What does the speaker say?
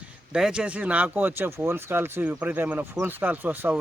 దయచేసి నాకు వచ్చే ఫోన్స్ కాల్స్, విపరీతమైన ఫోన్స్ కాల్స్ వస్తూ.